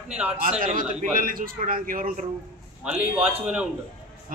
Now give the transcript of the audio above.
నేను అటు సైడ్ ఆ తర్వాత పిల్లల్ని చూసుకోవడానికి ఎవరు ఉంటారు? మళ్ళీ వాచ్మెనే ఉంటాడు.